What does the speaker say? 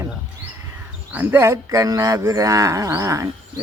அந்த கண்ணபிரான்.